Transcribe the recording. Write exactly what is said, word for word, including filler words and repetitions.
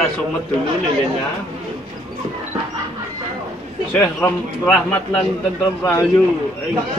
Sumet dulu lilinnya. Syekh Rahmat lan tentrem rahayu ing.